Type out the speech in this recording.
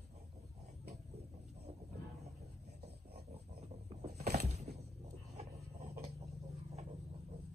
(no speech)